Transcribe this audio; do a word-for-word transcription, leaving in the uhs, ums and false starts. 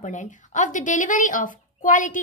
Component of the delivery of quality.